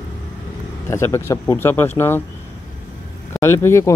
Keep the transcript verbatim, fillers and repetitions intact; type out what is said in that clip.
त्याच्यापेक्षा पुढचा प्रश्न, खालीलपैकी.